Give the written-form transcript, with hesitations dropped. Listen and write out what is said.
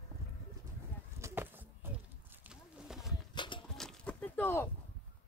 Tiếp tục.